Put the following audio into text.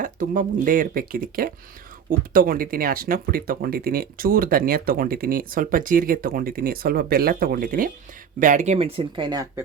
ತುಂಬ ಮುಂದೆ ಇರಬೇಕು ಇದಕ್ಕೆ. ಉಪ್ಪು ತೊಗೊಂಡಿದ್ದೀನಿ, ಅರಿಶಿನ ಪುಡಿ ತೊಗೊಂಡಿದ್ದೀನಿ, ಚೂರು ಧನಿಯಾ ತೊಗೊಂಡಿದ್ದೀನಿ, ಸ್ವಲ್ಪ ಜೀರಿಗೆ ತೊಗೊಂಡಿದ್ದೀನಿ, ಸ್ವಲ್ಪ ಬೆಲ್ಲ ತೊಗೊಂಡಿದ್ದೀನಿ. ಬ್ಯಾಡಿಗೆ ಮೆಣಸಿನ್ಕಾಯಿನೇ ಹಾಕಬೇಕು.